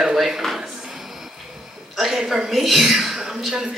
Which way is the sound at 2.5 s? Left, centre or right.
Centre.